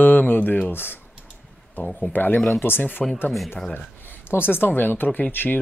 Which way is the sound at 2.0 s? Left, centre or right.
Left.